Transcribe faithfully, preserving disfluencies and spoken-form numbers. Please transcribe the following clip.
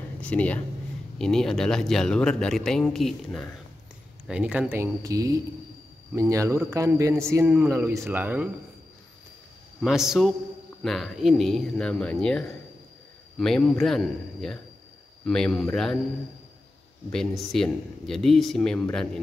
Di sini ya. Ini adalah jalur dari tangki. Nah, nah ini kan tangki menyalurkan bensin melalui selang masuk. Nah, ini namanya membran ya, membran bensin. Jadi si membran ini